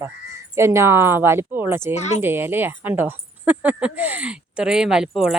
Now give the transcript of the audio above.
എന്നാ വലിപ്പമുള്ള ചേമ്പിന്റെ ഇലയാണ് കണ്ടോ, ഇത്രയും വലിപ്പമുള്ള.